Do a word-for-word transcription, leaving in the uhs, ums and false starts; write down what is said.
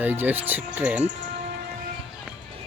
এই যে হচ্ছে ট্রেন।